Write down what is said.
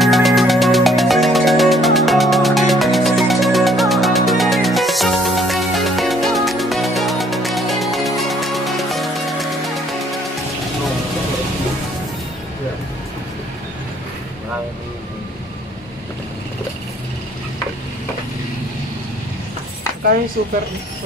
Kano yung super?